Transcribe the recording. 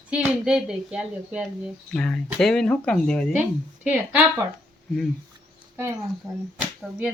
સીવીને દઈ દે કે આલ્યો પહેરજે. હા, સેવીને શું કામ દેવા દે? ઠીક, કાપડ. કઈ વાંધો નહીં, તો બે.